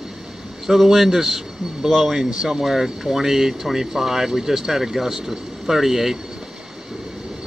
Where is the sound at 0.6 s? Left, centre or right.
Centre.